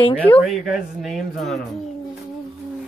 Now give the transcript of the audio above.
Thank you. Write your guys' names on them.